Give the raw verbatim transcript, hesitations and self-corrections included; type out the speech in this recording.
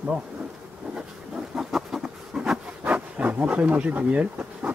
Bon. Allez, rentrez manger du miel.